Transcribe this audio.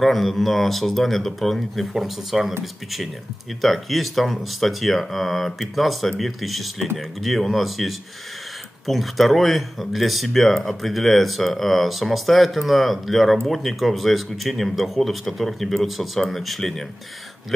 На создание дополнительных форм социального обеспечения. Итак, есть там статья 15 «Объекты исчисления», где у нас есть пункт 2 для себя определяется самостоятельно, для работников, за исключением доходов, с которых не берут социальное отчисление. Для